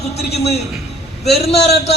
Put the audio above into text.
കുത്തിരിക്കുന്നത്? വരുന്നാരേട്ടാ.